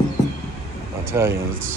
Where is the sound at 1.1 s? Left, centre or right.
Centre.